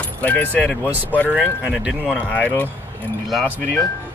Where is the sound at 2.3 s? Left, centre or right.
Left.